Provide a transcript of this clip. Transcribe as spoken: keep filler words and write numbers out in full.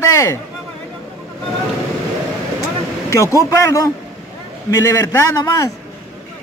¿Que ocupa algo? Mi libertad nomás.